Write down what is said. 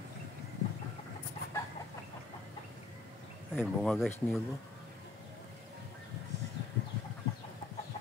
Ay, bunga guys, niyog oh.